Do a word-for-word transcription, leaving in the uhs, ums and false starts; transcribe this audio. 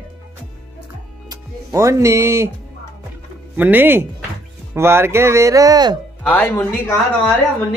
मुन्नी मुन्नी वार के वीर आज मुन्नी कहाँ तुम्हारे मुन्नी।